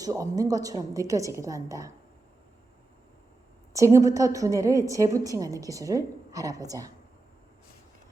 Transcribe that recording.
수 없는 것처럼 느껴지기도 한다. 지금부터 두뇌를 재부팅하는 기술을 알아보자.